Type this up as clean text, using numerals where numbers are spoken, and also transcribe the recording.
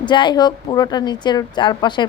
যাই হোক, পুরোটা নিচের চারপাশের।